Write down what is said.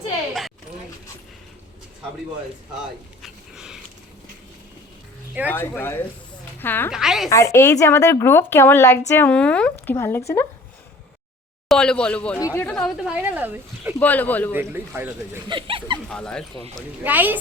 ছাবড়ি boys, high. Hi guys. হ্যাঁ। আর এই যে আমাদের গ্রুপ, কেমন লাগছে? কি ভালো লাগছে না? বলো বলো বলো, ভিডিওটা তবে তো ভাইরাল হবে। বলো বলো বলো। দেখলেই ভাইরাল হয়ে যাবে। হালায়ের কোম্পানি। গাইস।